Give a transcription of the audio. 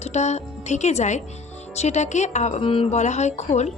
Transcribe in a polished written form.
থেকে যায় সেটাকে বলা হয় খোল।